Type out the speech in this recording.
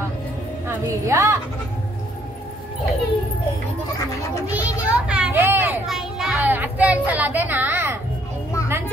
Video. ಅತ್ತೆ ಹೇಳ್ತಲ್ಲ ಅದೇನಾ? ನನ್.